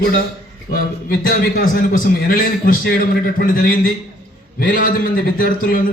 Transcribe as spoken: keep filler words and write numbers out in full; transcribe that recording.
కూడా ఆ, విద్యా వికాసాని కోసం ఎనలేని కృషి చేయడం అనేటటువంటి జరిగింది. వేలాది మంది విద్యార్థులను.